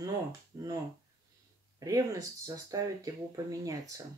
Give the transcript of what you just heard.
Но ревность заставит его поменяться.